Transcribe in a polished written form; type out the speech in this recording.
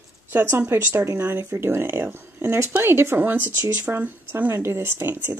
So that's on page 39 if you're doing an L. And there's plenty of different ones to choose from. So I'm going to do this fancy.